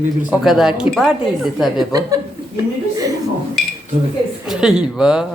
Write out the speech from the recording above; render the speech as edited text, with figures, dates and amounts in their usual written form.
O kadar kibar değildi tabii bu. 21 sene mi oldu? Tabii. Eyvah.